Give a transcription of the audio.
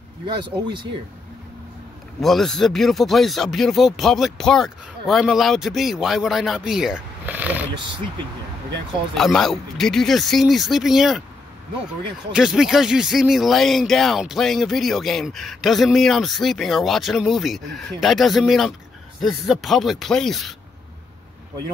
You guys always here. Well, this is a beautiful place, a beautiful public park where I'm allowed to be. Why would I not be here? Yeah, but you're sleeping here. We're getting calls that you're sleeping. Did you just see me sleeping here? No, but we're getting calls. Just because you see me laying down playing a video game doesn't mean I'm sleeping or watching a movie. Well, you can't be That doesn't mean here. I'm... This is a public place. Well, you know.